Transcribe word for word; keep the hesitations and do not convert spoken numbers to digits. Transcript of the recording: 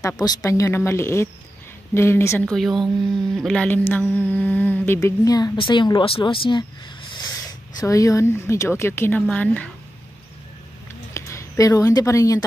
Tapos panyo na maliit. Nilinisan ko yung ilalim ng bibig niya. Basta yung luas-luas niya. So, yun. Medyo okay-okay naman. Pero hindi pa rin yan.